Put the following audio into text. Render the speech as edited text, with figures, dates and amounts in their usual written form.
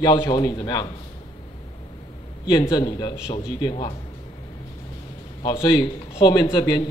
要求你怎么样验证你的手机电话。好，所以后面这边。